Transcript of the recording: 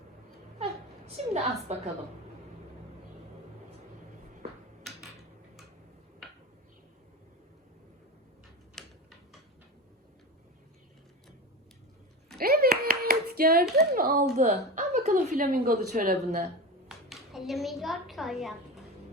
Heh, şimdi as bakalım. Evet, gördün mü, oldu. Al bakalım flamingolu çorabını. Flamingo çorap.